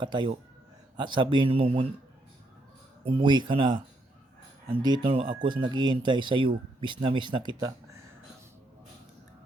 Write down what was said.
Nakatayo. At sabihin mo, umuwi ka na. Andito ako naghihintay sa iyo. Miss na miss na kita.